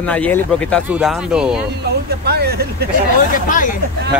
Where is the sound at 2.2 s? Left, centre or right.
Right.